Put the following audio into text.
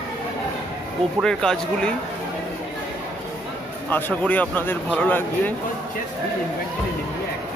ওপরের কাজগুলি আশা করি আপনাদের ভালো লাগছে।